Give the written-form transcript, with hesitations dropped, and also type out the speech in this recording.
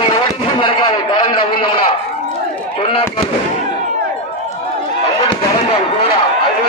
ஒரு நிமிஷம் கிடைக்காது. கரண்ட்ல ஊந்தோம்னா சொன்னா கேளு. கரண்ட் பூரா. அது.